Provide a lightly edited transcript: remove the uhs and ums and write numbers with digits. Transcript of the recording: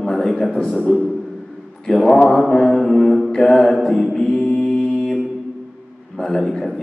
Malaikat tersebut kiraman katibin, malaikat.